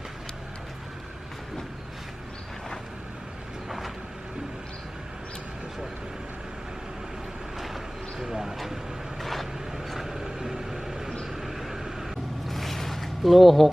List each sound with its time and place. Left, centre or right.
3.7 s vehicle: centre
8.2 s vehicle: centre
12.5 s a sound: centre